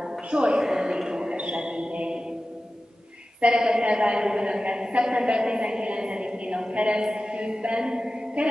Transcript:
Sorsfordító eseményei. Szeretettel várjuk Önöket szeptember 19-én a Keresztfűkben.